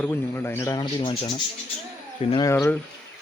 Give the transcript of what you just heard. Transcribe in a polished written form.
കുഞ്ഞുങ്ങളുണ്ട്, അതിനിടാനാണ് തീരുമാനിച്ചത്. പിന്നെ വേറൊരു